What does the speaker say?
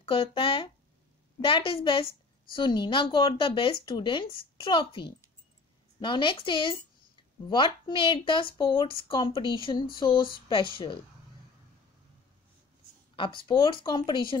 करता है। That is best. So Neena got the best students trophy. Now next is, what made the sports competition so special? अब sports competition.